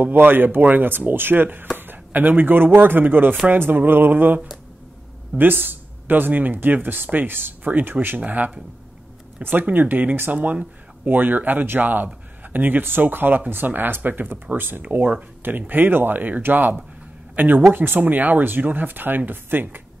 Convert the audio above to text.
blah, blah, yeah, boring, that's some old shit. And then we go to work, then we go to the friends, then blah, blah, blah, blah. This doesn't even give the space for intuition to happen. It's like when you're dating someone or you're at a job and you get so caught up in some aspect of the person or getting paid a lot at your job and you're working so many hours you don't have time to think.